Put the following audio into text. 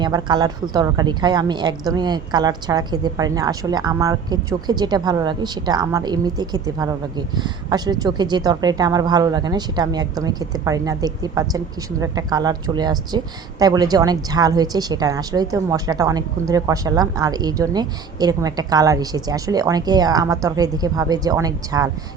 আবার কালারফুল তরকারি খাই, আমি একদমই কালার ছাড়া খেতে পারি না। আসলে আমাকে চোখে যেটা ভালো লাগে সেটা আমার এমনিতেই খেতে ভালো লাগে। আসলে চোখে যে তরকারিটা আমার ভালো লাগে না সেটা আমি একদমই খেতে পারি না। দেখতেই পাচ্ছেন কি সুন্দর একটা কালার চলে আসছে, তাই বলে যে অনেক ঝাল হয়েছে সেটা না। আসলে তো মশলাটা অনেকক্ষণ ধরে কষালাম আর এই জন্যে এরকম একটা কালার এসেছে। আসলে অনেকে আমার তরকারি দেখে ভাবে যে অনেক ঝাল।